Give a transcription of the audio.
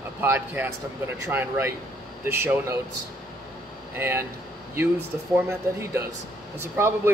a podcast, I'm going to try and write the show notes and use the format that he does. Because it probably